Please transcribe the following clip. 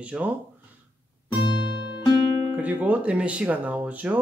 그리고 떼면 C가 나오죠.